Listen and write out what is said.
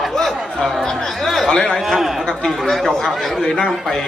หลายๆ ท่านนะครับที่เจ้าภาพได้เอ่ยนามไป